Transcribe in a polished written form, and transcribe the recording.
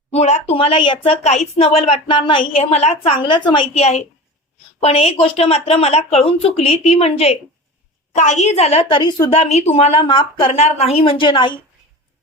मुळात तुम्हाला याचं काहीच नवल वाटणार नाही हे मला चांगलंच माहिती आहे. पण एक गोष्ट मात्र मला कळून चुकली, ती म्हणजे काही झालं तरी सुद्धा मी तुम्हाला माफ करणार नाही म्हणजे नाही.